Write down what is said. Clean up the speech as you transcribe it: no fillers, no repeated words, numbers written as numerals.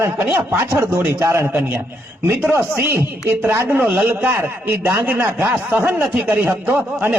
કન્યા પાછળ દોડી ચારણ કન્યા. મિત્રો, સિંહ એ ત્રાડનો લલકાર, એ ડાંગના ઘા સહન નથી કરી શકતો અને.